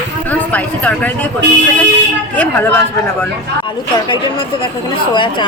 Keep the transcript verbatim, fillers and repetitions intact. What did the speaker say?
Spicy তরকারি দিয়ে কচুরি খেতে কে ভালোবাসবে না বলো? আলু তরকারিটার মধ্যে দেখো এখানে সোয়া।